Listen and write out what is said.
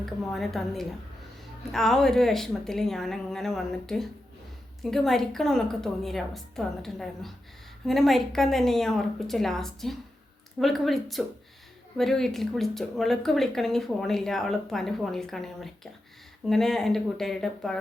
എനിക്ക് മോനെ തന്നില്ല. ആ ഒരു വിഷമത്തിൽ ഞാനങ്ങനെ വന്നിട്ട് എനിക്ക് മരിക്കണമെന്നൊക്കെ തോന്നിയൊരവസ്ഥ വന്നിട്ടുണ്ടായിരുന്നു. അങ്ങനെ മരിക്കാൻ തന്നെ ഞാൻ ഉറപ്പിച്ച് ലാസ്റ്റ് ഇവൾക്ക് വിളിച്ചു, ഇവർ വീട്ടിലേക്ക് വിളിച്ചു. ഇവൾക്ക് വിളിക്കണമെങ്കിൽ ഫോണില്ല, അവളുപ്പാന്റെ ഫോണിലേക്കാണ് ഞാൻ വിളിക്കുക. അങ്ങനെ എന്റെ കൂട്ടുകാരിയുടെ ഉപ്പ.